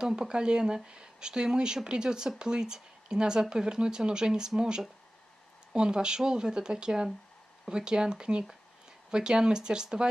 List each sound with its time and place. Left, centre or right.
0.0 s speech: centre